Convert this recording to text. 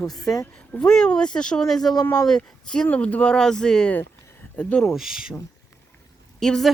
Все. Виявилося, що вони заламали ціну в два рази дорожчу. І взагалі.